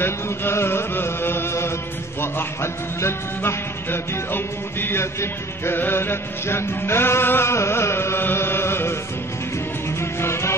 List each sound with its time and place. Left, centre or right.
0.0 s music: left
9.9 s music: left